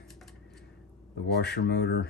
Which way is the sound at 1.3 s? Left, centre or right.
Left.